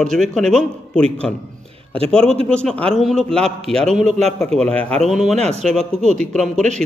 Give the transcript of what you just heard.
পর্যবেক্ষণ এবং পরীক্ষণ। আচ্ছা, পরবর্তী প্রশ্ন, আরোহমূলক লাভ কি? আরোহমূলক লাভ কাকে বলা হয়? আরোহণ মানে আশ্রয় বাক্যকে অতিক্রম করে।